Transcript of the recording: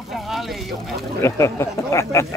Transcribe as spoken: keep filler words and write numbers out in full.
Harley, Junge.